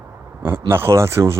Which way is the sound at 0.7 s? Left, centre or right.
Right.